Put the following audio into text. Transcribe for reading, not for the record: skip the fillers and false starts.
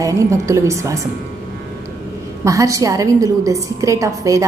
భక్తుల విశ్వాసం. మహర్షి అరవిందులు the secret of Veda.